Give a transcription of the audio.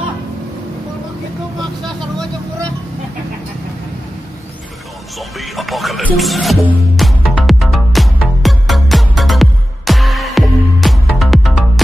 Jebol mah kitu maksa sarua jeung murah. Zombie Apocalypse.